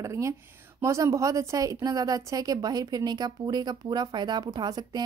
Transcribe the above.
रही हैं। मौसम बहुत अच्छा है, इतना ज़्यादा अच्छा है कि बाहर फिरने का पूरे का पूरा फ़ायदा आप उठा सकते हैं।